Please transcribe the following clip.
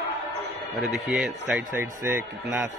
और ये देखिए साइड साइड से कितना।